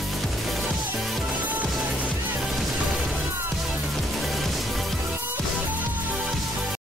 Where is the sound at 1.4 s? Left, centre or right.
Right.